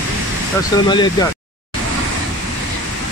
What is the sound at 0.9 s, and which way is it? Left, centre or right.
Speech, centre.